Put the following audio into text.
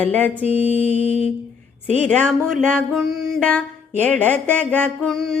తలచి శిరముల గుండ ఎడతెగకుండ.